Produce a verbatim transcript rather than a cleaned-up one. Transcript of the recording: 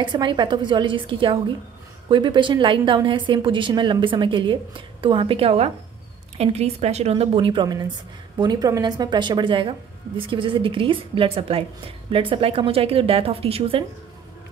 Next हमारी pathophysiology इसकी क्या होगी? कोई भी patient lying down है सेम पोजीशन में लंबे समय के लिए, तो वहाँ पे क्या होगा? Increase pressure on the bony prominence, bony prominence में प्रेशर बढ़ जाएगा, जिसकी वजह से decrease blood supply, blood supply कम हो जाएगी तो death of tissues and.